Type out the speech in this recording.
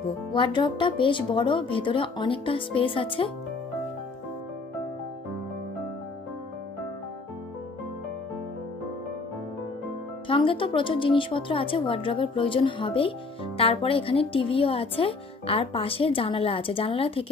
ওয়ার্ড্রবটা বেশ বড়, ভেতরে অনেকটা স্পেস আছে। সঙ্গে তো প্রচুর জিনিসপত্র আছে, ওয়ার্ড্রবের প্রয়োজন হবেই। তারপরে এখানে টিভিও আছে, আর পাশে জানালা আছে, জানালা থেকে।